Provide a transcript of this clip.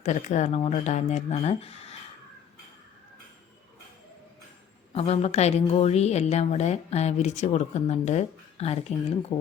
തിരക്ക് കാരണം കൊണ്ട് ഇടാഞ്ഞിരുന്നതാണ്. അപ്പോൾ നമ്മൾ കരിങ്കോഴി എല്ലാം ഇവിടെ വിരിച്ച് കൊടുക്കുന്നുണ്ട്. ആർക്കെങ്കിലും.